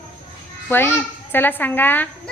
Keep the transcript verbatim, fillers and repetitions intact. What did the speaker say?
वहिनी, चला सांगा.